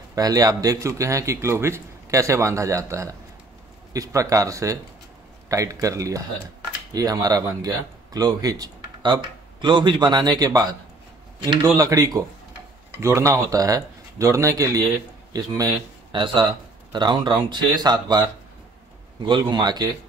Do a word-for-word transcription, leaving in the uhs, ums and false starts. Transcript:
पहले आप देख चुके हैं कि क्लोव हिच कैसे बांधा जाता है। इस प्रकार से टाइट कर लिया है। ये हमारा बन गया क्लोव हिच। अब क्लोव हिच बनाने के बाद इन दो लकड़ी को जोड़ना होता है। जोड़ने के लिए इसमें ऐसा राउंड राउंड छः सात बार गोल घुमा के।